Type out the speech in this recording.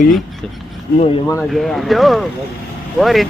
No, ye mana je. Yo. Ore.